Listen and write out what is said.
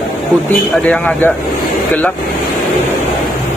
Putih, ada yang agak gelap.